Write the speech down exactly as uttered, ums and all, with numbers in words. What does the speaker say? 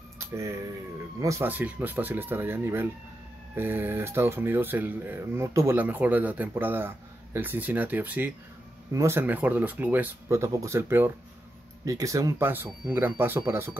Eh, no es fácil, no es fácil estar allá a nivel eh, Estados Unidos. El, eh, no tuvo la mejor de la temporada el Cincinnati F C. No es el mejor de los clubes, pero tampoco es el peor. Y que sea un paso, un gran paso para su